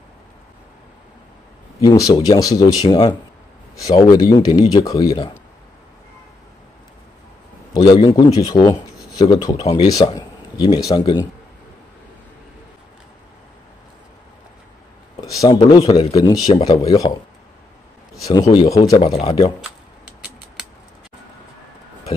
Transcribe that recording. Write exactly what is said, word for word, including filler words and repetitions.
用手将四周轻按，稍微的用点力就可以了。不要用棍去戳，这个土团没散，以免伤根。上部露出来的根，先把它围好，成活以后再把它拿掉。盆。